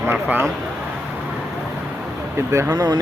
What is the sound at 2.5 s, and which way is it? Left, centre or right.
Speech, right.